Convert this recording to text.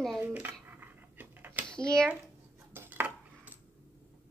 And here.